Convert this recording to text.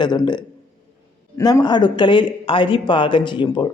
നാം അടുക്കളയിൽ അരി പാകം ചെയ്യുമ്പോൾ.